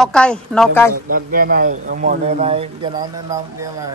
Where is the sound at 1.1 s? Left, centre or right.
Right.